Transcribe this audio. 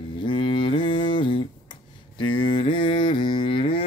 Do, do, do, do, do, do.